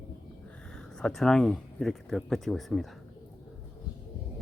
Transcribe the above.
사천왕이 이렇게 또 버티고 있습니다.